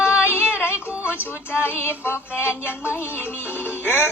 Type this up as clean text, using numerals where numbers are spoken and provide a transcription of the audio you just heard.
ไร้คู่ชูใจเพราะแฟนยังไม่มี